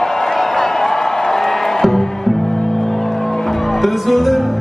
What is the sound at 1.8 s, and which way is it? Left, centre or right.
Music, centre.